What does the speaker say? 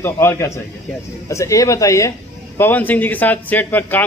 तो और क्या चाहिए? क्या चाहिए? अच्छा ये बताइए, पवन सिंह जी के साथ सेट पर काम।